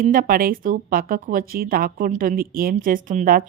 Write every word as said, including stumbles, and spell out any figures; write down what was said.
కింద పడేస్తూ పక్కకు వచ్చి దాక్కుంటుంది. ఏం చేస్తుందా?